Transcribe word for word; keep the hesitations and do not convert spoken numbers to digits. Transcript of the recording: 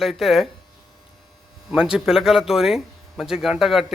అయితే మంచి పిలకలతోని మంచి గంట కట్టి.